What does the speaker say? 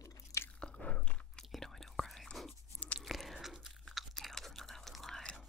You know I don't cry. You also know that was a lie.